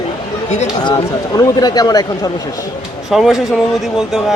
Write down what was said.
আচ্ছা আচ্ছা, অনুভূতিটা কেমন এখন সর্বশেষ? সর্বশেষ অনুভূতি বলতে।